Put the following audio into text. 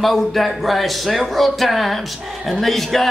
Mowed that grass several times, and these guys.